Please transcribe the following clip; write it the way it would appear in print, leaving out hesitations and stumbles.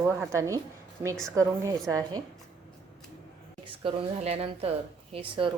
हाताने मिक्स करून घ्यायचं आहे. मिक्स करून झाल्यानंतर हे सर्व.